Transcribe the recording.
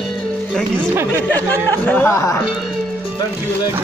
Thank you. Thank you.